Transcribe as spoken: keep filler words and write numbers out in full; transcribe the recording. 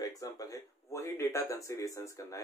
Example है वही data consideration करना है।